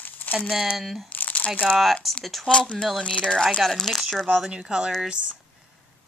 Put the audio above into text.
And then I got the 12 millimeter. I got a mixture of all the new colors.